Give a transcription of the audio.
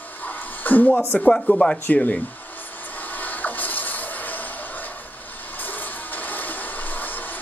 Nossa, quase que eu bati ali.